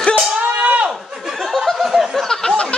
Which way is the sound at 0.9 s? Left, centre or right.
Centre.